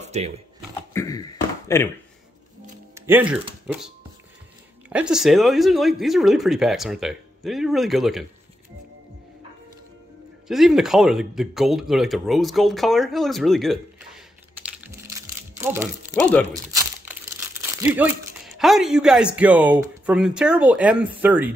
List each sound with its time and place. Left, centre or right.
0.0 s typewriter: right
0.9 s a sound: centre
2.9 s music: centre
3.6 s speech: centre
10.5 s speech: centre
14.8 s music: centre
16.2 s speech: centre
16.7 s speech: centre